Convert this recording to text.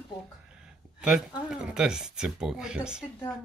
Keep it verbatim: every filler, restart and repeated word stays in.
Та, та цепок сейчас. Ой, так ты да.